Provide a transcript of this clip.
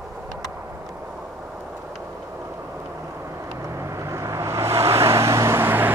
(no speech)